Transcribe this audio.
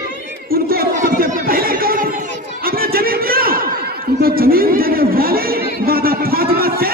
उनको सबसे पहले कौन अपने जमीन दिया? उनको जमीन देने वाली माता फातिमा।